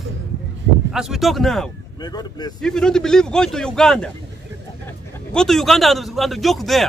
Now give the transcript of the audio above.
As we talk now. May God bless you. If you don't believe, go to Uganda. Go to Uganda and joke there.